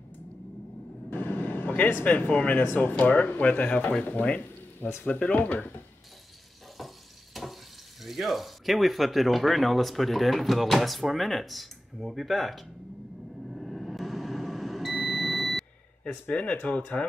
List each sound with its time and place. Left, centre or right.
1.1 s vehicle: left
2.2 s speech: left
6.8 s a sound: centre
7.3 s frying: centre
8.0 s speech: centre
13.5 s a sound: centre
16.0 s speech: left